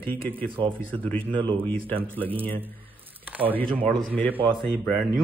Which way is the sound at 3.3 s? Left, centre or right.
Centre.